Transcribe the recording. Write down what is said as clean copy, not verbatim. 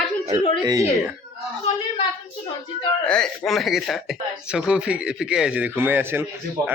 আৰু এই কোনে কেইটা চকু ফিকে আহিছে, ঘুমাই আছিল।